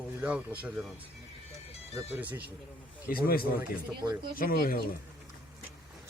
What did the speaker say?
Виділяють лише для нас, для пересічних. І смисл який? Топорів. Що ми виграли?